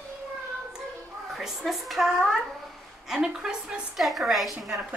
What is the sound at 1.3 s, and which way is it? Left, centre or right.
A woman's voice, centre.